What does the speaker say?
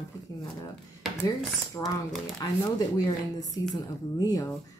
Picking that up very strongly. I know that we are in the season of Leo.